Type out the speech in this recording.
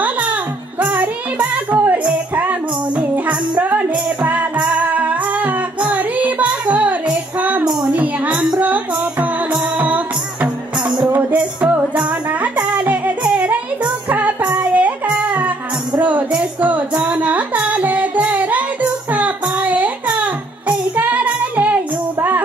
गरिबको रेखा मुनि हाम्रो नेपाल, गरिबको रेखा मुनि हाम्रो कपाल। हाम्रो देशको जनताले धेरै दुःख पाएका, हाम्रो देशको जनताले धेरै दुःख पाएका। यही कारणले युवा।